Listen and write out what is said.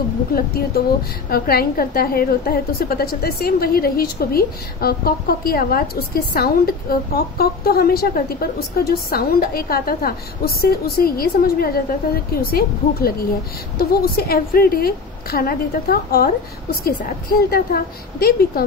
भूख लगती है तो वो क्राइंग करता है, रोता है, तो उसे पता चलता है। सेम वही रहीज को भी कॉक कॉक की आवाज़, उसके साउंड, कॉक कॉक तो हमेशा करती, पर उसका जो साउंड एक आता था उससे उसे ये समझ में आ जाता था कि उसे भूख लगी है। तो वो उसे एवरीडे खाना देता था और उसके साथ खेलता था। They become